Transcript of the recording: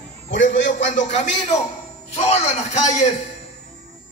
Por eso yo cuando camino solo en las calles,